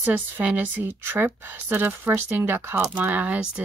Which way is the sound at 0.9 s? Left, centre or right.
Right.